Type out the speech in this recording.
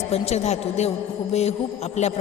पंचधातू देऊन हुबेहूब आपल्या.